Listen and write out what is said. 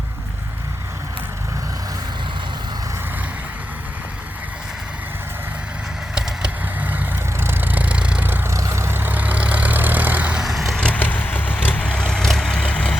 (no speech)